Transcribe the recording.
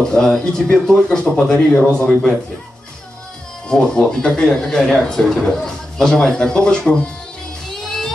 И тебе только что подарили розовый Бентли. Вот, вот. И какая реакция у тебя? Нажимай на кнопочку.